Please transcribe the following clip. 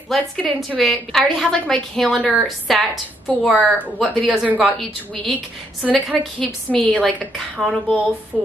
Let's get into it. I already have like my calendar set for what videos are gonna go out each week, so then it kind of keeps me like accountable